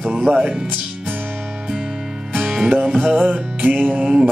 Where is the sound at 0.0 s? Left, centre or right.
Right.